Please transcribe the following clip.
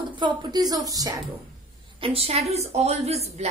The properties of shadow, and shadow is always black.